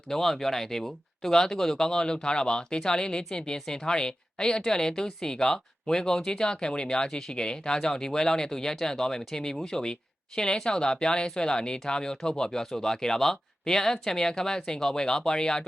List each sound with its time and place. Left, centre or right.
0.1 s speech: centre